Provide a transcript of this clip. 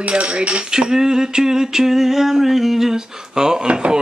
Outrageous. Truly, truly, truly outrageous. Oh, and of course.